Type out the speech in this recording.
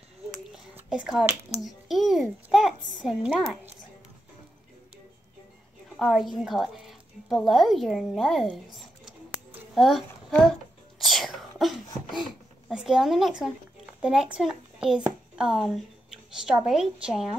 It's called Ew, That's So Nice. Or you can call it Blow Your Nose. Let's get on the next one. The next one is Strawberry Jam.